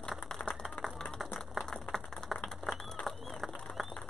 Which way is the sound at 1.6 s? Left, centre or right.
Centre.